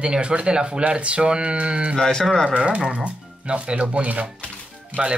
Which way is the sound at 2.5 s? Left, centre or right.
Right.